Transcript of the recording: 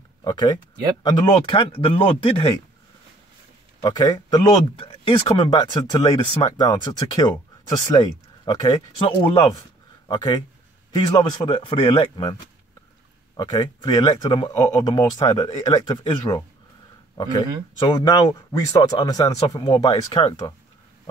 Okay? Yep. And the Lord did hate. Okay? The Lord is coming back to lay the smack down, to kill, to slay. Okay? It's not all love. Okay? His love is for the elect, man. Okay? For the elect of the Most High, the elect of Israel. Okay? Mm-hmm. So now we start to understand something more about his character.